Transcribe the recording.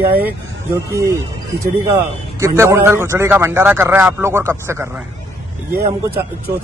है जो कि खिचड़ी का कितने कुंटल खिचड़ी का भंडारा कर रहे हैं आप लोग और कब से कर रहे हैं? ये हमको चौथा।